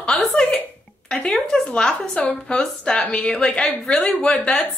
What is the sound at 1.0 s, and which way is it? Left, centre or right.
Speech, centre.